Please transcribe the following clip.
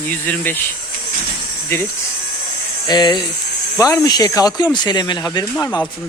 125 drift. Var mı şey, kalkıyor mu SLM'li, haberin var mı altında?